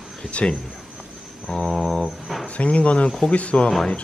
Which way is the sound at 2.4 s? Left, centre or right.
Left.